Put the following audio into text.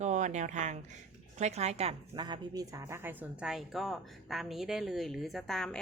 ก็แนวทาง คล้ายๆกันนะคะ พี่ๆจ๋าถ้าใครสนใจก็ตามนี้ได้เลย หรือจะตาม